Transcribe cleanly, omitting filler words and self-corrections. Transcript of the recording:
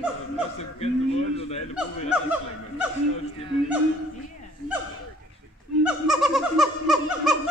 Rustig bekend te worden dat de hele boel weer aanslingert. Zo is het.